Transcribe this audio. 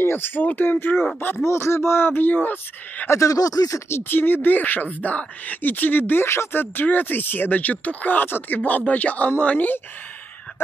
For to improve, but mostly by abuse. And it goes listen, intimidations, да. Intimidations and threats, значит, to cut it about, значит, money.